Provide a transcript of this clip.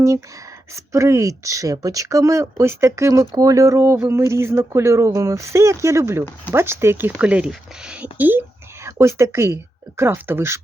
З причепочками, ось такими кольоровими, різнокольоровими. Все, як я люблю. Бачите, яких кольорів. І ось такий крафтовий.